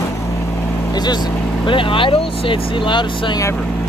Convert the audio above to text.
It's just, when it idles, it's the loudest thing ever.